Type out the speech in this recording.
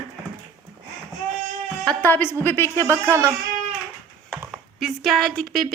Hatta biz bu bebekle bakalım. Biz geldik bebek.